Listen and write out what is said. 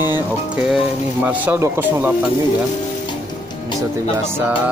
Oke, ini Marshall 208U ya. Ini seperti biasa.